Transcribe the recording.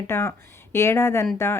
ఏడాదంతా.